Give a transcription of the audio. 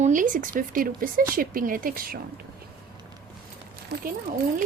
Only 650 rupees, shipping అయితే extra ఉంటుంది. ఓకేనా? ఓన్లీ.